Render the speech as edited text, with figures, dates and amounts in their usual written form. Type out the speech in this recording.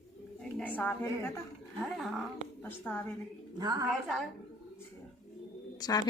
नहीं। साफ है नहीं कहता? है, हाँ। पछतावे ने। हाँ, ऐसा। अच्छा। साफ।